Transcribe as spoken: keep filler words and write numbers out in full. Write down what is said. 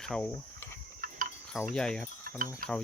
เขา เขาใหญ่ครับมันเขา